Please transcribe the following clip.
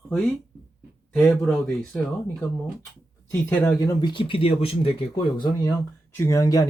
대부라고 되어 있어요. 그러니까 뭐 디테일하게는 위키피디아 보시면 되겠고 여기서는 그냥 중요한 게 아니고.